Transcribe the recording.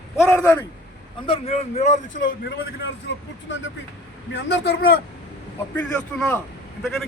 పోరాడదాని అందరు నిరాదీక్షలో నిరవధిక నిరాదీక్షలో కూర్చుందని చెప్పి మీ అందరి తరఫున అప్పీల్ చేస్తున్నా. ఇంతకని.